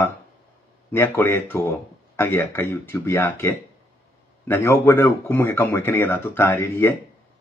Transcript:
Nĩ akoretwo agĩaka YouTube yake, na nĩho ngwenda rĩu kũmũhe kamweke nĩgetha tũtarĩrie.